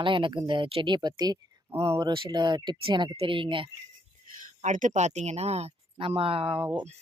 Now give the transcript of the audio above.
எனக்கு இந்த செடியை பற்றி ஒரு சில டிப்ஸ் எனக்கு தெரியுங்க. அடுத்து பார்த்தீங்கன்னா நம்ம.